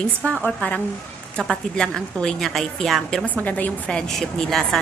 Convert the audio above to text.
Ba or parang kapatid lang ang turing niya kay Fyang. Pero mas maganda yung friendship nila.